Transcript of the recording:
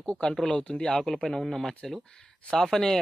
Control అవుతుంది. ఆకులపైన ఉన్న మచ్చలు సాఫ్ అనే.